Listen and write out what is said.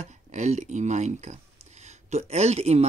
Yield imine का। तो yield.